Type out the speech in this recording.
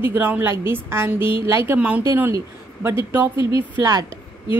The ground like this, and the like a mountain only, but the top will be flat. You